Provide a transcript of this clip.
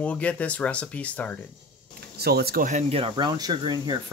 We'll get this recipe started. So let's go ahead and get our brown sugar in here.